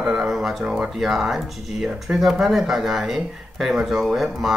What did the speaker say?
ဒါမှာကျွန်တော်က TRIGG trigger ဖမ်းတဲ့ခါကျရင်အဲဒီမှာကျွန်တော်ရဲ့ my